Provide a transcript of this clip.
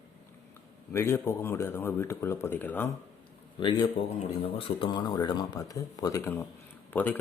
வெளியே போக முடியாதவங்க வீட்டுக்குள்ளே புதைக்கலாம். வெளியே போக முடிஞ்சவங்க சுத்தமான ஒரு இடமா பார்த்து புதைக்கணும். புதைக்கிற.